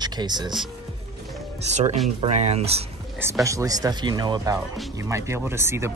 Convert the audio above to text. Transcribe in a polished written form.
Cases. Certain brands, especially stuff you know about, you might be able to see the